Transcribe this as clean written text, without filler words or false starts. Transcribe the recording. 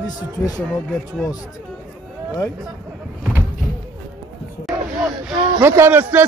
Dis sityueshɔn nɔ gɛt wɔs, rayt? Look at the state.